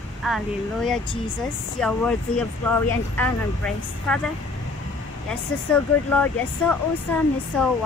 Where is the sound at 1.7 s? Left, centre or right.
Centre.